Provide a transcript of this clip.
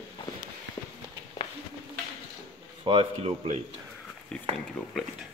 5 kilo plate, 15 kilo plate.